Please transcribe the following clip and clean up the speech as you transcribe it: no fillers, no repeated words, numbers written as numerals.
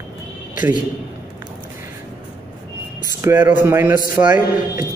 3. Square of minus 5.